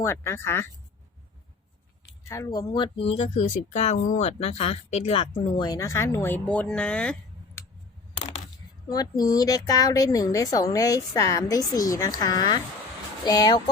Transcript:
วดนะคะ ถ้ารวมงวดนี้ก็คือ19งวดนะคะ เป็นหลักหน่วยนะคะ หน่วยบนนะ งวดนี้ได้9ได้1ได้2ได้3ได้4นะคะ แล้วก็